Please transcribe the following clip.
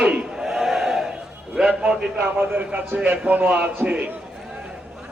Record এটা আমাদের কাছে এখনো আছে।